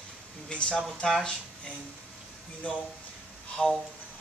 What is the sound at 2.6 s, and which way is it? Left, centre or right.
Speech, left.